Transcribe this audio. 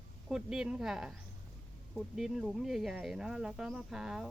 ขุดดินค่ะ ขุดดินหลุมใหญ่ๆเนาะแล้วก็มะพร้าว